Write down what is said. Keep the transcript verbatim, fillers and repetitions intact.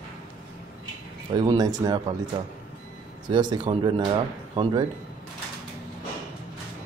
Or even ninety naira per liter. So just take hundred naira, hundred.